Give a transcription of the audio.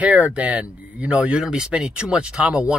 Then, you know, you're going to be spending too much time on one